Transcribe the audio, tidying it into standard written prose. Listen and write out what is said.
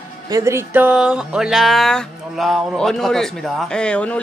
Pedrito, hola. Hola, 오늘 마트 갔다 왔습니다. 네, 오늘.